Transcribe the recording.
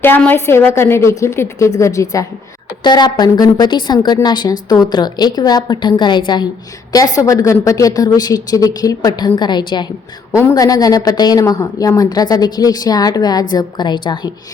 त्यामुळे सेवा करणे देखील तितकेच गरजेचे आहे. तर आपण गणपती संकटनाशन स्तोत्र एक वेळा पठण करायचं आहे. त्यासोबत गणपती अथर्वशीर्षचे देखील पठण करायचे आहे. ओम गण गणपतये नमः या मंत्राचा देखील 108 वेळा जप करायचा आहे.